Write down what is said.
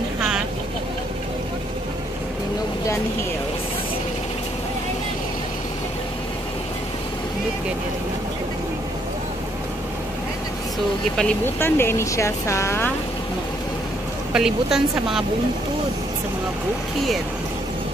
Ha. Hinugdan Hills. Look at it. So gipalibutan din ni siya sa palibutan sa mga bungtod, sa mga bukid.